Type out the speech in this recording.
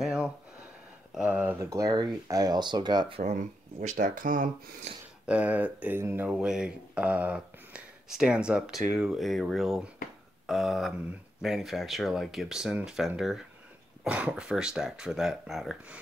Mail. The Glarry I also got from Wish.com. That in no way stands up to a real manufacturer like Gibson, Fender, or First Act for that matter.